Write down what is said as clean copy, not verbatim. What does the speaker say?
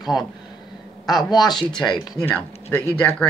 Called washi tape, you know, that you decorate.